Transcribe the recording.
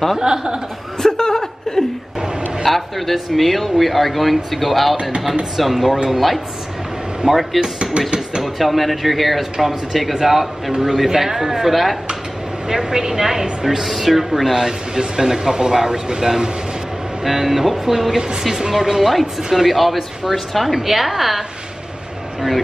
Huh? After this meal, we are going to go out and hunt some northern lights. Marcus, which is the hotel manager here, has promised to take us out, and we're really thankful for that. They're pretty nice. They're super nice. We just spent a couple of hours with them. And hopefully we'll get to see some northern lights. It's going to be Avi's first time. Yeah. I'm really